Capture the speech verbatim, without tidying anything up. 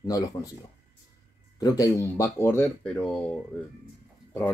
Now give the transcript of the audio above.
No los consigo. Creo que hay un back order, pero eh,